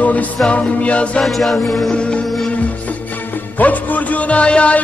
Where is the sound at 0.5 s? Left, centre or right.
Left.